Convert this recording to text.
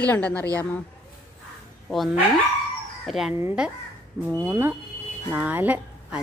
ഉണ്ടെന്നറിയാമോ? 1, 2, 3, 4.